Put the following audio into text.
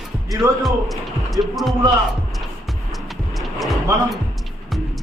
ఈరోజు ఎప్పుడు కూడా మనం.